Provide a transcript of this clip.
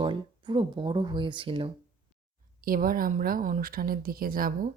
পুরো বড় হয়েছিল। এবার আমরা অনুষ্ঠানের দিকে যাব।